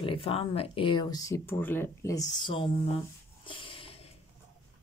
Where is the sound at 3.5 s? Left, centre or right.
Centre.